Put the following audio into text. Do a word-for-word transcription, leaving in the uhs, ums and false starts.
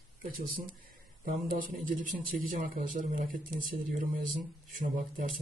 Açılsın. Ben bundan sonra incelemesini çekeceğim arkadaşlar. Merak ettiğiniz şeyleri yoruma yazın. Şuna bak derseniz.